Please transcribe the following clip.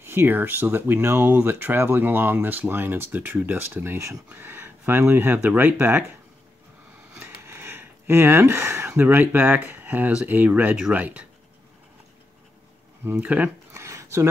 Here so that we know that traveling along this line is the true destination. Finally, we have the write back, and the write back has a reg write. Okay, so